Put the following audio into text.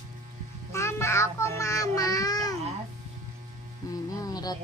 Tama ako, Mama.